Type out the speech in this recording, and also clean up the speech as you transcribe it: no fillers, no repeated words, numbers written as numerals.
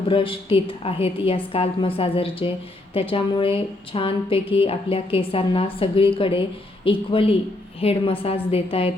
Brush teeth आहेत या scalp मसाजरचे, त्याच्यामुळे छानपैकी आपल्या केसांना सगळीकडे equally head massage देता येतो.